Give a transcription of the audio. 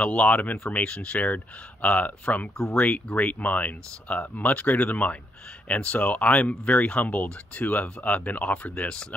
A lot of information shared from great, great minds, much greater than mine. And so I'm very humbled to have been offered this.